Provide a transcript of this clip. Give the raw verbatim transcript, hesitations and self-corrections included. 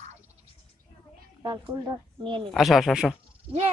লাল ফুলটা নিয়ে নিই। আসো আসো আসো।